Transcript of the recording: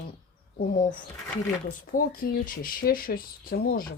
умов періоду спокою чи ще щось. Це може.